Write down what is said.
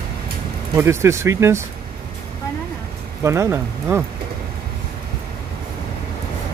What is this sweetness? Banana. Banana. Oh.